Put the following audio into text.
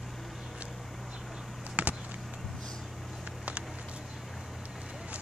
(no speech)